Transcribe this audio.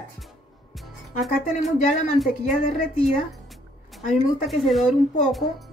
Acá tenemos ya la mantequilla derretida. A mí me gusta que se dore un poco.